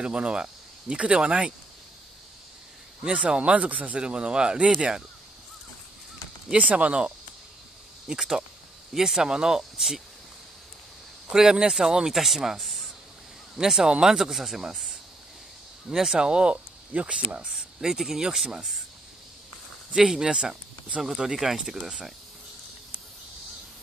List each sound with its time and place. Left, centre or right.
0.0 s speech: centre
3.2 s speech: right
6.5 s speech: right
8.1 s speech: centre
11.2 s speech: centre
13.6 s speech: centre
17.5 s speech: centre
20.0 s speech: centre